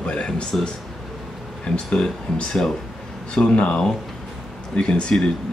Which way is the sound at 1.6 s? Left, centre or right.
Left.